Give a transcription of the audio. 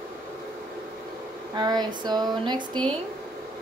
Alright, so next thing.